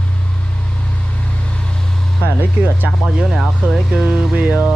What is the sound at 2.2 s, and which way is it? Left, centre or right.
Speech, left.